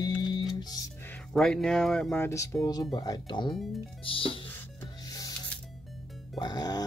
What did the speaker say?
Right now at my disposal, but I don't. Wow.